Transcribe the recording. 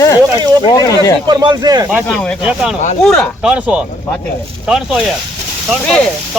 19 super માલ છે. 92, 91. પૂરા. 300, 301, 300.